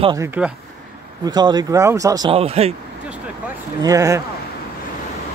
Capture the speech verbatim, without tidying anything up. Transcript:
Recorded, gra- recorded grounds, that's all right. Just a question. Yeah.